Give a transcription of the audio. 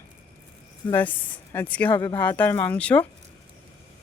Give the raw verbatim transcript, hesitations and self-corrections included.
ব্যাস, আজকে হবে ভাত আর মাংস।